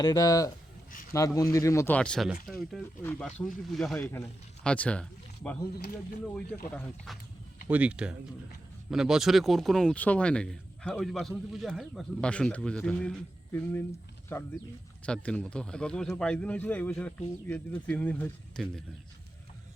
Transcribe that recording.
আর এটা নাট মন্দিরের মতো আটশালা। ওইটা ওই বাসন্তী পূজা হয় এখানে। আচ্ছা। বাসন্তী পূজার জন্য ওইটা করা হয়েছে। ওই দিকটা মানে বছরে কোন কোনো উৎসব হয় নাকি? হ্যাঁ, ওই যে বাসন্তী পূজা হয়। বাসন্তী পূজাটা হয়। 3 দিন, 3 দিন, 4 দিন। 4 দিন মতো হয়। গত বছর 5 দিন হয়েছিল, এই বছর একটু ইয়ের জন্য 3 দিন হয়েছে। 3 দিন হয়েছে।